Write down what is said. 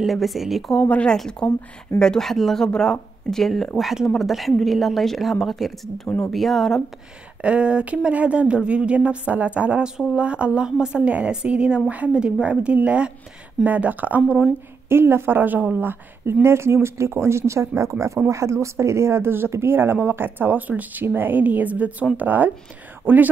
لاباس عليكم؟ رجعت لكم من بعد واحد الغبرة ديال واحد المرضى، الحمد لله، الله يجعلها مغفرة الذنوب يا رب. كما هذا نبداو الفيديو ديالنا بالصلاة على رسول الله. اللهم صل على سيدنا محمد بن عبد الله، ما ضاق أمر الا فرجه الله. البنات اليوم جبت لكم، جيت نشارك معكم عفوا واحد الوصفة اللي دايرة ضجه كبيرة على مواقع التواصل الاجتماعي، اللي هي زبدة سنترال واللي.